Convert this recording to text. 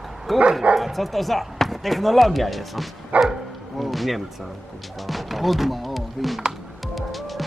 Kurwa, co to za technologia jest? Niemca, kurwa. Odma, o, wyjmij.